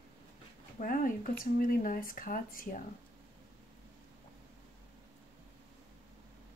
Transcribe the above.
Wow, you've got some really nice cards here.